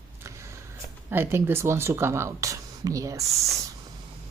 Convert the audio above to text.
I think this wants to come out. Yes.